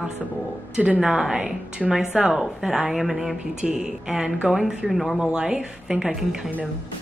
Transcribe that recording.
Impossible to deny to myself that I am an amputee, and going through normal life, I think I can kind of